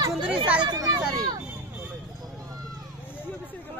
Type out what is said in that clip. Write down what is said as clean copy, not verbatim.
चुंदरी साड़ी, चुंदरी साड़ी।